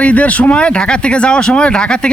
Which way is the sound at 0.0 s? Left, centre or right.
Left.